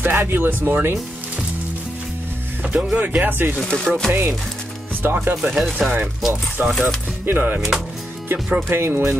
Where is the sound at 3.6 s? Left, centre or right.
Centre.